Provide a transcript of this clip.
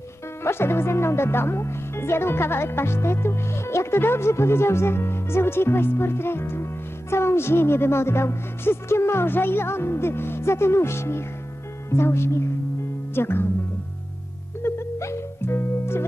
Poszedł ze mną do domu, zjadł kawałek pasztetu. Jak to dobrze powiedział, że uciekłaś z portretu. Całą ziemię bym oddał, wszystkie morza i lądy za ten uśmiech, za uśmiech Giocondy. Czy